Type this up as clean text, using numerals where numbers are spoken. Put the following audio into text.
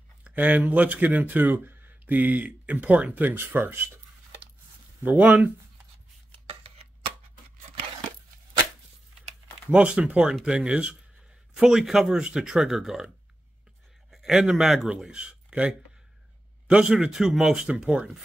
And let's get into the important things first. Number one, most important thing is fully covers the trigger guard and the mag release, okay? Those are the two most important.